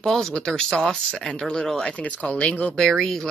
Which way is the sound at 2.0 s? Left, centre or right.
Left.